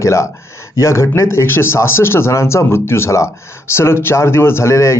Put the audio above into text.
केला. या घटनेत 166 जणांचा मृत्यू झाला. सलग 4 दिवस झालेल्या.